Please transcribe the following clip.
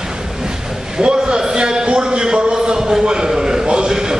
Можно снять куртку и бороться по вольной борьбе. Положительно.